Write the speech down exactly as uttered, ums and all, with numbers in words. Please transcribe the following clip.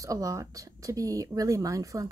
A lot to be really mindful and